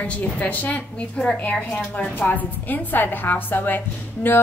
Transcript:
Energy efficient. We put our air handler closets inside the house, that way no